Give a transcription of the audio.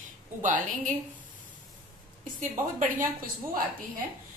उबालेंगे। इससे बहुत बढ़िया खुशबू आती है।